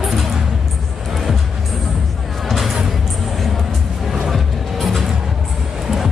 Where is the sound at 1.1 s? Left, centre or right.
Centre.